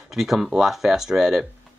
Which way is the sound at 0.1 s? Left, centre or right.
Centre.